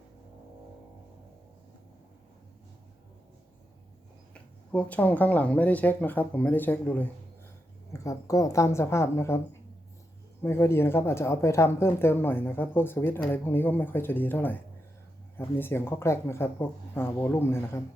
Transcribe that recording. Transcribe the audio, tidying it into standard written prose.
พวกช่องข้างหลังไม่ได้เช็คนะครับ ผมไม่ได้เช็คดูเลย นะครับ ก็ตามสภาพนะครับ ไม่ค่อยดีนะครับ อาจจะเอาไปทำเพิ่มเติมหน่อยนะครับ พวกสวิตช์อะไรพวกนี้ก็ไม่ค่อยจะดีเท่าไหร่ ครับมีเสียงคอกแครกนะครับ พวก volume เนี่ยนะครับ